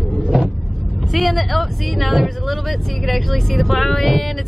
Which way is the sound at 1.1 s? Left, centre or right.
Centre.